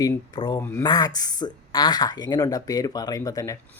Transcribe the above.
Pro Max. ആഹാ, എങ്ങനെയുണ്ട് ആ പേര് പറയുമ്പോൾ തന്നെ.